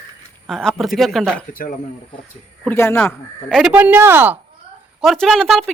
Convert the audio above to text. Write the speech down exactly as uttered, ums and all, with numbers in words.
ആ, അപ്പുറത്തേക്ക് വെക്കണ്ട. തിളപ്പിച്ച വെള്ളം വേണം ഇവിടെ കുറച്ച്. കുടിക്കാനാ? എടി പൊന്നോ, കുറച്ച് വെള്ളം തിളപ്പി.